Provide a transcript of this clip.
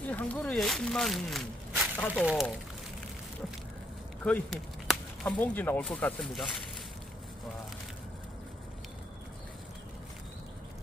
이 한 그루의 잎만 따도 거의 한 봉지 나올 것 같습니다. 와.